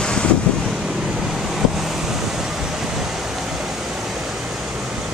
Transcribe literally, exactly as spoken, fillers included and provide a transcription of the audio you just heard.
(no speech)